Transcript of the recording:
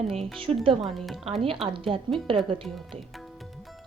शुद्ध वाणी आणि आध्यात्मिक प्रगती होते.